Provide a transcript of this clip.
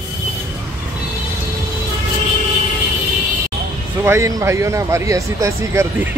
तो भाई इन भाइयों ने हमारी ऐसी तैसी कर दी।